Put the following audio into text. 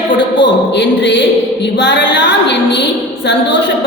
கொடுப்போம் என்று இவ்வாறெல்லாம் எண்ணி சந்தோஷ.